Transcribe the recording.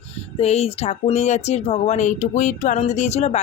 তো এই ঠাকুর নিয়ে যাচ্ছি, ভগবান এইটুকুই একটু আনন্দ দিয়েছিল।